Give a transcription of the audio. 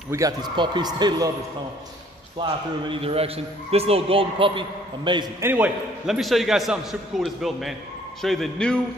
We got these puppies. They love this tunnel. Fly through any direction. This little golden puppy, amazing. Anyway, let me show you guys something super cool with this building, man. Show you the new